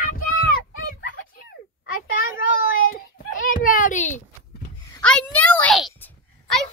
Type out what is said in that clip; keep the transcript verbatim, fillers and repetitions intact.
I found Roland and Rowdy. I knew it! I